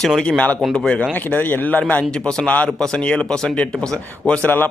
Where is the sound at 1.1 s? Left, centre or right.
Left.